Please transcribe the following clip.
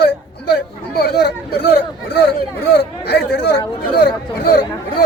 50 50 100 100 100 100 1700 100 100 100.